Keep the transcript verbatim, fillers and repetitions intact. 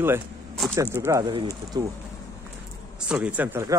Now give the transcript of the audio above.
U centru grada, vidite tu, strogi centar grada.